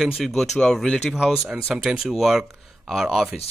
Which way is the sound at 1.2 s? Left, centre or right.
Centre.